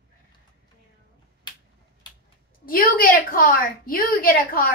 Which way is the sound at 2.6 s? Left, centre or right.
Left.